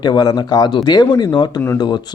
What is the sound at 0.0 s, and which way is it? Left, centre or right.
Speech, left.